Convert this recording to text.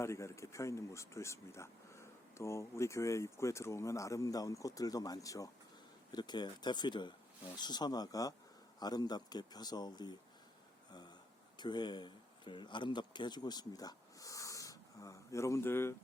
마리가 이렇게 펴 있는 모습도 있습니다. 또 우리 교회 입구에 들어오면 아름다운 꽃들도 많죠. 이렇게 daffodil, 수선화가 아름답게 펴서 우리 교회를 아름답게 해주고 있습니다. 여러분들.